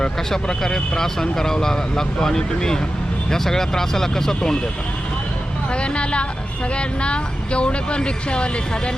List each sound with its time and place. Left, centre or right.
0.0 s speech: centre
5.7 s speech: left